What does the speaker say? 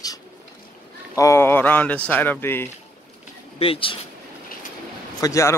Or around the side of the beach. Fajara.